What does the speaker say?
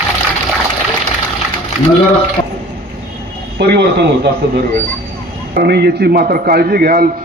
नगर परिवर्तन होत असतं दरवेळेस आणि याची मात्र काळजी घ्याल.